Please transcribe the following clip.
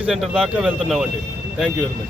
Centre దాకా వెళ్తున్నామండి. Thank you very much.